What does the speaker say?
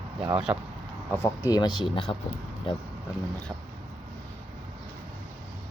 เดี๋ยวเอาฟอกกี้มาฉีดนะครับผม เดี๋ยวแป๊บนึงนะครับ